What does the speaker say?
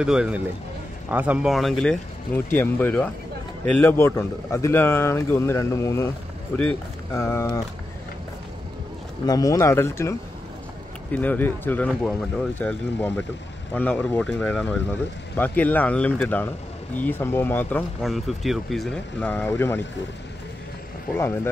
ഇത് വരുന്നില്ലേ, ആ സംഭവമാണെങ്കിൽ 180 രൂപ. യെല്ലോ ബോട്ടുണ്ട്, അതിലാണെങ്കിൽ 1 2 3 ഒരു 3 അഡൽട്ടിനും പിന്നെ ഒരു ചിൽഡ്രനും പോകാൻ പറ്റും, ഒരു ചൈൽഡിനും പോകാൻ പറ്റും. 1 അവർ ബോട്ടിംഗ് റൈഡാണ് വരുന്നത്. ബാക്കിയെല്ലാം അൺലിമിറ്റഡ് ആണ്. ഈ സംഭവം മാത്രം 150 റുപ്പീസിന് ഒരു മണിക്കൂർ. കൊള്ളാം.